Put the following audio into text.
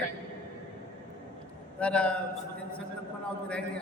तर भंतेची संकल्पना होती राहिली.